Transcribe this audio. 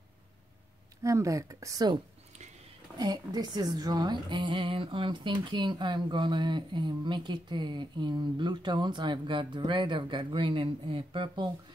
I'm back. So this is dry, and I'm thinking I'm gonna make it in blue tones. I've got the red, I've got green and purple.